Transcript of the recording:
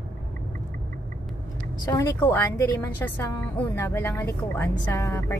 So, ang likuan, diri man siya sang una, bala nga likuan sa